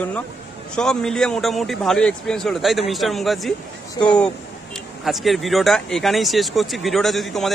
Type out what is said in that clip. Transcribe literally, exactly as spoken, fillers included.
জন্য। সব মিলিয়ে মোটামুটি ভালোই এক্সপিরিয়েন্স হলো, তাই তো মিস্টার মুখার্জি? তো আজকের ভিডিওটা এখানেই শেষ করছি। ভিডিওটা যদি তোমাদের